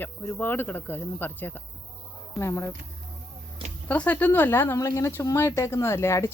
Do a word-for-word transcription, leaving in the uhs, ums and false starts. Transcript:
ഒരുപാട് കിടക്കുക, ഇതൊന്ന് പറിച്ചേക്കാം. നമ്മുടെ അത്ര സെറ്റൊന്നുമല്ല, നമ്മളിങ്ങനെ ചുമ്മാ ഇട്ടേക്കുന്നതല്ലേ. അടിച്ച്.